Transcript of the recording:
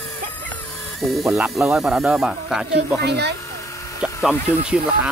អូកលាប់លើហើយ brother បាទការជីករបស់នេះចាក់ចំជើងឈាមលហា។